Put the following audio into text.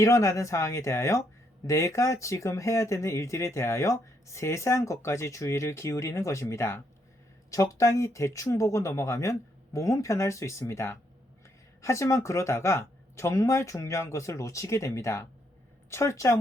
일어나는 상황에 대하여 내가 지금 해야 되는 일들에 대하여 세세한 것까지 주의를 기울이는 것입니다. 적당히 대충 보고 넘어가면 몸은 편할 수 있습니다. 하지만 그러다가 정말 중요한 것을 놓치게 됩니다. 철저함.